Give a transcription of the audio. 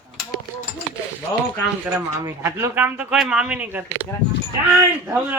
બહુ કામ કરે મામી. આટલું કામ તો કોઈ મામી નહીં કરતી. કાંઈ.